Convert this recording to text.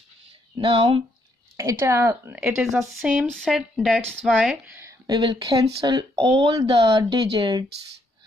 Now it is the same set, that's why we will cancel all the digits.